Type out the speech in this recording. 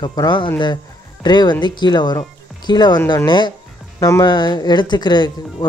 அப்புறம் அந்த ட்ரே வந்து கீழே வரும். கீழே வந்தோடனே நம்ம எடுத்துக்கிற.